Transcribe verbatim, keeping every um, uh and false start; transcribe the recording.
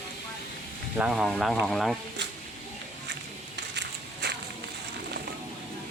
ล้างห้องล้างห้องล้าง